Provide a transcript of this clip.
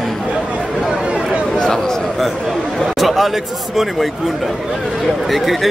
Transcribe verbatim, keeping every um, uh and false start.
Sawa sawa. Alex Simoni Mwaikunda A K A.